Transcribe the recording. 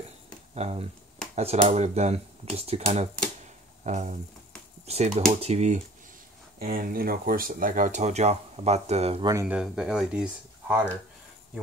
That's what I would have done, just to kind of save the whole TV. And, you know, of course, like I told y'all about the running the LEDs hotter. You